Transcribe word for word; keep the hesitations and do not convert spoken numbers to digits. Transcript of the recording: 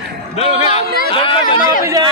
દર વખતે ગણપતિમાં આપી જાય.